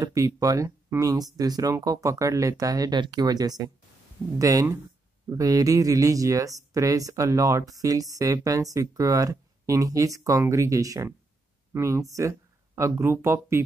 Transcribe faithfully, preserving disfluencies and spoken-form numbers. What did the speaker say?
People means दूसरों को पकड़ लेता है डर की वजह से। Then very religious, prays a lot, feel safe and secure in his congregation, means a group of people.